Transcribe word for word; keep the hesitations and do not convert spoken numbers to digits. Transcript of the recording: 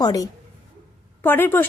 করে। পরের প্রশ্ন।